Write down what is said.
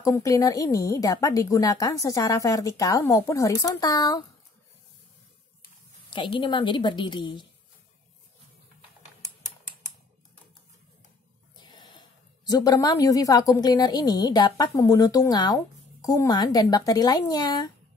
Vacuum cleaner ini dapat digunakan secara vertikal maupun horizontal. Kayak gini, Mam, jadi berdiri. Supermom UV Vacuum Cleaner ini dapat membunuh tungau, kuman, dan bakteri lainnya.